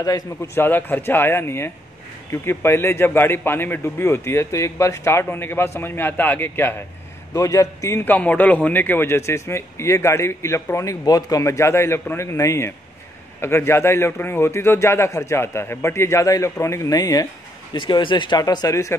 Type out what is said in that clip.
इसमें कुछ ज़्यादा खर्चा आया नहीं है, क्योंकि पहले जब गाड़ी पानी में डूबी होती है तो एक बार स्टार्ट होने के बाद समझ में आता है आगे क्या है। 2003 का मॉडल होने के वजह से इसमें ये गाड़ी इलेक्ट्रॉनिक बहुत कम है, ज़्यादा इलेक्ट्रॉनिक नहीं है। अगर ज़्यादा इलेक्ट्रॉनिक होती तो ज़्यादा खर्चा आता है, बट ये ज़्यादा इलेक्ट्रॉनिक नहीं है, जिसकी वजह से स्टार्टर सर्विस।